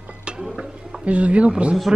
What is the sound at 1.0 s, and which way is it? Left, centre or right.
Speech, right.